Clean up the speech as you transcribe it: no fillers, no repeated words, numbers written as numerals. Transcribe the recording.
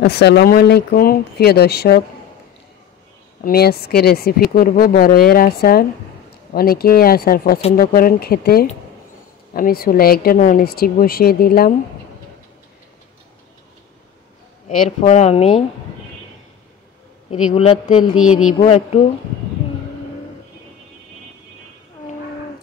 আসসালামু আলাইকুম প্রিয় দর্শক, আমি আজকে রেসিপি করব বড়ইয়ের আচার। অনেকেই আচার পছন্দ করেন খেতে। আমি চুলায় একটা ননস্টিক বসিয়ে দিলাম। এরপর আমি রেগুলার তেল দিয়ে দিব একটু।